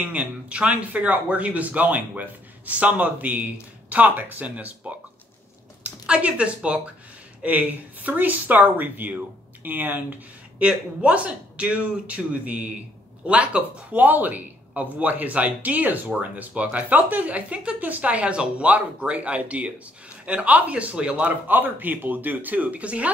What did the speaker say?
And trying to figure out where he was going with some of the topics in this book. I give this book a 3-star review, and it wasn't due to the lack of quality of what his ideas were in this book. I think that this guy has a lot of great ideas, and obviously a lot of other people do too, because he has